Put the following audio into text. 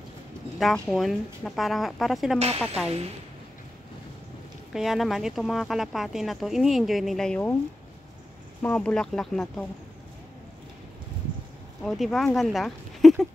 dahon na para sila mga patay. Kaya naman itong mga kalapati na to, ini-enjoy nila yung mga bulaklak na to. O, di ba? Ang ganda.